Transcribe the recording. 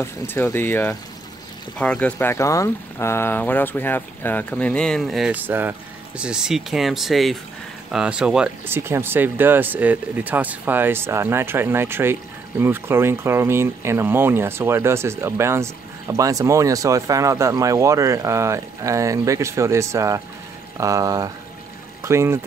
Until the power goes back on. What else we have coming in is this is Seachem Safe. So what Seachem Safe does, it detoxifies nitrite, nitrate, removes chlorine, chloramine, and ammonia. So what it does is it binds ammonia. So I found out that my water in Bakersfield is clean.